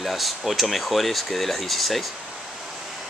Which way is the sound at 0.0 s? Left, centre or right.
Centre.